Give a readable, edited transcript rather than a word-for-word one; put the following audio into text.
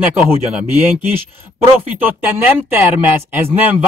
ahogyan a miénk is. Profitot te nem termelsz, ez nem.